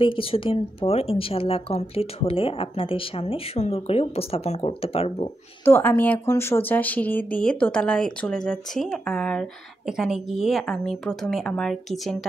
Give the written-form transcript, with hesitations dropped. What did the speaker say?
কিছুদিন পর ইনশাল্লাহ কমপ্লিট হলে আপনাদের সামনে সুন্দর করে উপস্থাপন করতে পারবো। তো আমি এখন সোজা সিঁড়ি দিয়ে দোতলায় চলে যাচ্ছি। আর এখানে গিয়ে আমি প্রথমে আমার কিচেনটা।